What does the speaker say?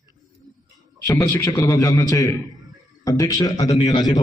100 शिक्षक club of जालनाचे अध्यक्ष आदरणीय राजेभाऊ.